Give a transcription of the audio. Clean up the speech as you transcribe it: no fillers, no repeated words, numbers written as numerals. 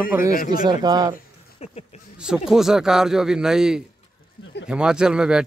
प्रदेश की सरकार, सुक्खू सरकार जो अभी नई हिमाचल में बैठी।